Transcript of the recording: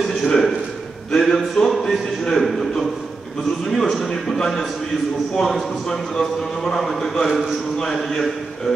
Тисяч гривень. 900 тисяч гривень. Тобто, якби зрозуміло, що там є питання свої з оформленням, з присвоєнням кадастровими номерами і так далі, тому що ви знаєте, є.